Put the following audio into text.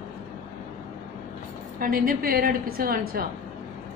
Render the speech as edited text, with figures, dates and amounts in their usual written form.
രണ്ടിന്റെ പേരടുപ്പിച്ച് കാണിച്ചോ?